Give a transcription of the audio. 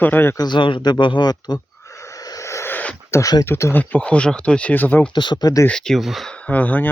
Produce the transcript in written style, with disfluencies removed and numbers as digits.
Як завжди, багато. Та ще й тут, похоже, хтось із велосипедистів ганяє.